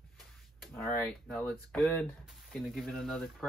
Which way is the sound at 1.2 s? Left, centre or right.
Centre.